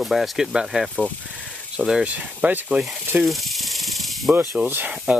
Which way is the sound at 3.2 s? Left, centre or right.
Centre.